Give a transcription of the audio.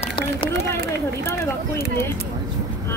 저는 그룹 아이브에서 리더를 맡고 있는.